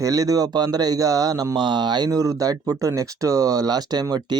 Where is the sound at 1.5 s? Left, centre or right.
Right.